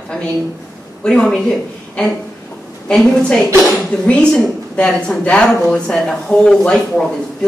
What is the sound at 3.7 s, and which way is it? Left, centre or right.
Speech, centre.